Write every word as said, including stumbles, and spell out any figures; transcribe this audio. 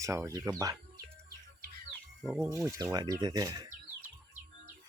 เช้าอยู่กับบ้าน โอ้ยจังหวะดีแท้ๆ